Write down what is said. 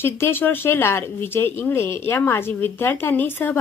सिद्धेश्वर शेलार, विजय इंगळे या माजी विद्यार्थ्यांनी सहभाग.